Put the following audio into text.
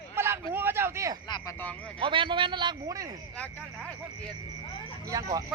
มาลักหมูเขาเจ้าติ ลาบปลาตองด้วย บ่แม่น บ่แม่น นั่นลักหมูนี่ ลักจังได๋คนเดียด อีหยังก่อ